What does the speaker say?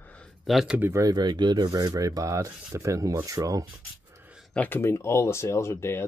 That could be very, very good or very, very bad, depending on what's wrong. That could mean all the cells are dead.